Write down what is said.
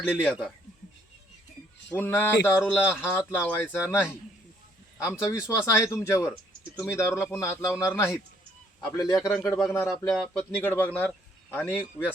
काढलेली आता पुन्हा दारूला हात लावायचा नाही. आमचा विश्वास आहे तुमच्यावर की तुम्ही दारूला पुन्हा हात लावणार नाहीत. आपल्या लेकरांकडे बघणार, आपल्या पत्नीकडे बघणार आणि.